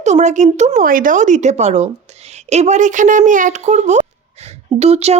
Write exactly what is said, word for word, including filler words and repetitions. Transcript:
তোমরা কিন্তু ময়দাও দিতে পারো। এবার এখানে আমি অ্যাড করব দু চামচ।